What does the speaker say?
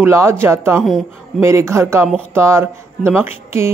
भुला जाता हूँ। मेरे घर का मुख्तार दमिश्क की।